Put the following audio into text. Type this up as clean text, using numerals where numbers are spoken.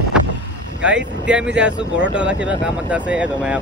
Guys, এতিয়া আমি যাই আছো বৰতলা, কিবা কাম এটা আছে।